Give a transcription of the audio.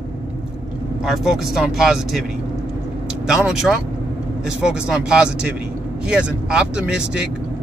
Are focused on positivity. Donald Trump is focused on positivity. He has an optimistic